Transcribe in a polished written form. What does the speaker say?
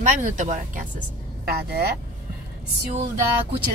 Minutda borar ekansiz. Seulda ko'chalar.